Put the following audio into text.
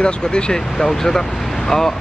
تاسو کتلی شئ دا حجره ده.